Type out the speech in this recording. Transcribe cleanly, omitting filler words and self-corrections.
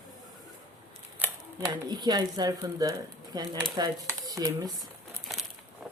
Yani 2 ay zarfında dikenler tacı çiçeğimiz.